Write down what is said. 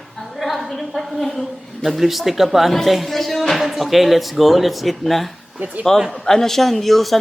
Ang grabe ng pati. Nag-lipstick ka pa, ante. Okay, let's go. Let's eat na. Let's eat. Oh, ano siya? You.